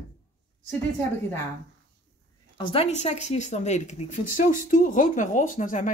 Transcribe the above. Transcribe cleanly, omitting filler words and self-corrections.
ze dit hebben gedaan. Als dat niet sexy is, dan weet ik het niet. Ik vind het zo stoer, rood met roze. Nou zijn mijn